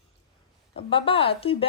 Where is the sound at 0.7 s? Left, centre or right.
Centre.